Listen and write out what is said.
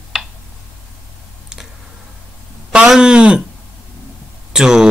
班主。